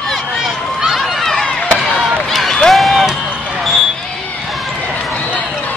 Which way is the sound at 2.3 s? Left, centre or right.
Centre.